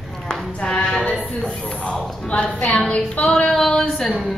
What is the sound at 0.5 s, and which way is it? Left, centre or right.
A woman's voice, centre.